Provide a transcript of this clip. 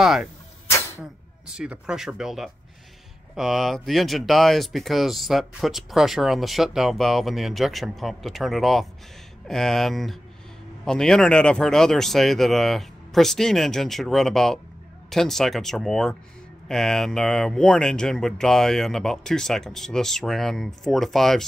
See the pressure buildup. The engine dies because that puts pressure on the shutdown valve and the injection pump to turn it off. And on the internet, I've heard others say that a pristine engine should run about 10 seconds or more, and a worn engine would die in about 2 seconds. So this ran 4 to 5